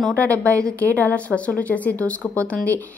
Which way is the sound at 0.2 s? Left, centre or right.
Left.